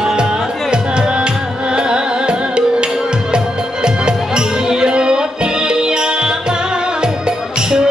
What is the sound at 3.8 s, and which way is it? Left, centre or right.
Music, right.